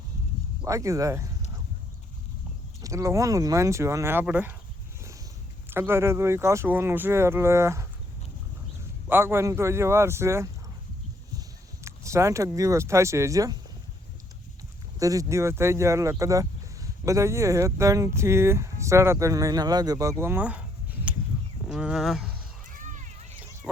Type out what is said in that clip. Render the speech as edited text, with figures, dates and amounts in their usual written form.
પાકી જાય. એટલે હોનું જ માનશું. અને આપણે અત્યારે તો એ કાસું હોનું છે, એટલે પાકવાની તો જે વાર છે, 60 દિવસ થશે, જે 30 દિવસ થઈ ગયા એટલે કદાચ બધા કહે છે 3થી 3.5 મહિના લાગે પાકવામાં.